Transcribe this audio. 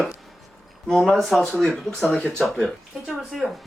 Normal salçalı yapıyorduk, sana ketçaplı yaptık. Ketçapı seviyorum.